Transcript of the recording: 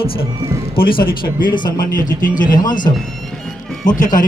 Sir, police अधीक्षक बीड सन्माननीय जितीनजी Rahman sir, मुख्य कार्य.